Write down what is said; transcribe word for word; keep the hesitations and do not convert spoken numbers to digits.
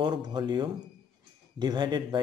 Volume divided by.